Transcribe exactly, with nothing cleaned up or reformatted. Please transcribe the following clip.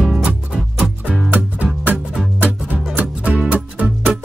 (no speech)